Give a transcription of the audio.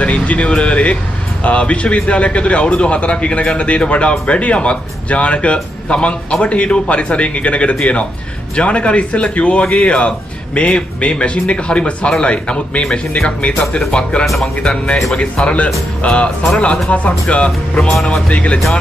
ඉංජිනේරුවරයෙක් විශ්වවිද්‍යාලයක් ඇතුලේ අවුරුදු 4ක් ඉගෙන ගන්න දෙයට වඩා වැඩි යමක් ජානක තමන් අවට හිටපු පරිසරයෙන් ඉගෙනගෙන තියෙනවා. ජානක අර ඉස්සෙල්ලා කිව්වා වගේ මේ මැෂින් එක හරිම සරලයි. නමුත් මේ මැෂින් එකක් මේ තත්ත්වයට පත් කරන්න මං හිතන්නේ ඒ වගේ සරල අදහසක් ප්‍රමාණවත් වෙයි කියලා.